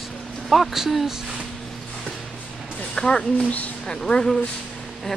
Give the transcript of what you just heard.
Boxes and cartons and rows and